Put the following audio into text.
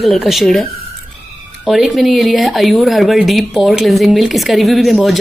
Colour का shade है। और एक मैंने ये लिया है Ayur herbal deep pore cleansing milk, इसका रिव्यू भी मैं बहुत